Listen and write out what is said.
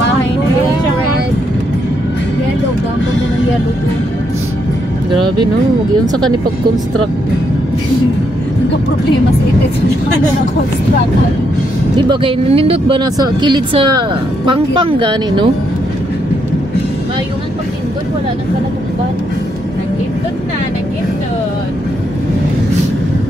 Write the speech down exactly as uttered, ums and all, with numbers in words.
Bahay na Red. Yellow, ganda na ng yellow doon. Grabe no, magyun sa kani pag-construct. Nagka-problema sa ito sa na construct. Di ba kay nindot ba nasa kilid sa pangpang gani no? Mayo man paglindot, wala nang kalatumban. Nag-indot na, nag-indot.